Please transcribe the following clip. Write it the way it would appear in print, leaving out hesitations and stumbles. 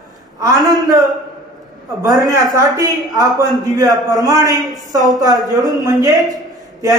आनंद भरण्यासाठी आपण दिव्याप्रमाणे सवता जडून म्हणजेच.